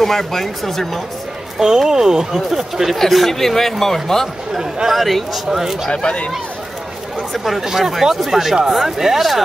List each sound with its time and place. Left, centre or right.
0.0 s speech: centre
1.6 s speech: centre
2.5 s speech: centre
3.1 s speech: centre
4.9 s a man's voice: centre
5.9 s speech: left
7.3 s a man's voice: centre
7.6 s speech: centre